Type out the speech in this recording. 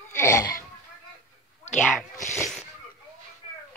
Yeah.